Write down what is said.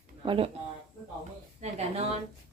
ว่าด้วย นั่นก็นอน